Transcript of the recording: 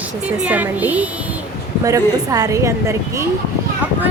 చేసేసామండి. మరొకసారి అందరికీ.